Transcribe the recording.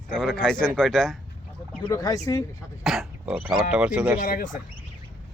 তারপরে খাইছেন কয়টা? দুটো খাইছি। ও, খাবার টাবার চলে আসছে। তিনটে মারা গেছে।